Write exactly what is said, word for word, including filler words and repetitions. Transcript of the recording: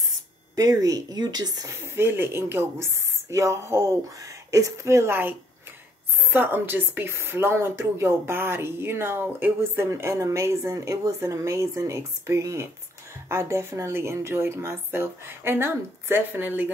Spirit. You just feel it in your, your whole, it feel like something just be flowing through your body. You know, it was an, an amazing, it was an amazing experience. I definitely enjoyed myself, and I'm definitely